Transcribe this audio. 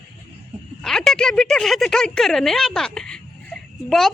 अटकला बिटकला तर काय खरं नाही आता बाप.